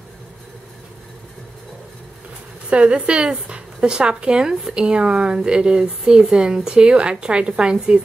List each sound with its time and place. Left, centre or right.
2.7 s a woman's voice: right